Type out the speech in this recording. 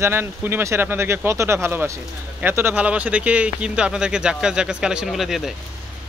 জানেন পূর্ণিমা শাড়ি আপনাদেরকে কতটা ভালোবাসে, এতটা ভালোবাসে দেখে কিন্তু আপনাদেরকে জাক্কাস জাক্কাস কালেকশনগুলো দিয়ে দেয়।